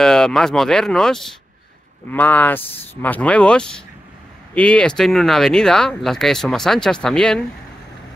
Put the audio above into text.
Más modernos, más nuevos. Y estoy en una avenida, las calles son más anchas también.